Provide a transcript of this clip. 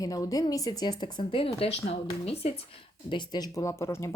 На один місяць, і астаксантину теж на один місяць. Десь теж була порожня.